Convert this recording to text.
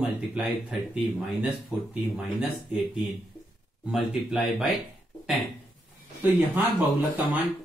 Multiply 30 minus 40 minus 18 multiply by 10। तो यहां बहुलक का मान।